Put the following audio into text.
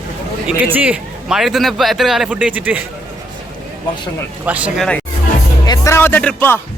ഇക്കച്ചി മഴയത്തുനിന്ന് എത്ര കാലം ഫുഡ് കഴിച്ചിട്ട്? വർഷങ്ങളായി. എത്രാമത്തെ ട്രിപ്പാ?